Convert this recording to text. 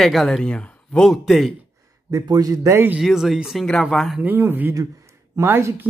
É, galerinha, voltei. Depois de 10 dias aí sem gravar nenhum vídeo, mais de